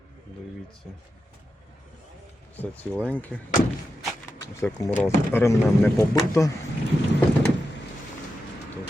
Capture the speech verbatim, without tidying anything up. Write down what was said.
Дивіться. Все ціленьке. У всякому разі, ремнем не побито. Так.